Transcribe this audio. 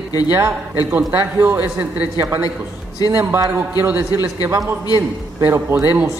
Que ya el contagio es entre chiapanecos. Sin embargo, quiero decirles que vamos bien, pero podemos